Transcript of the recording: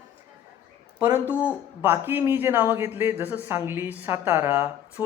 परंतु बाकी मी जे नावं घेतले, जसं सांगली, सातारा,